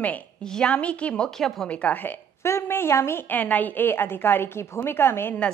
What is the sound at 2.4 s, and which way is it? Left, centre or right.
Speech, left.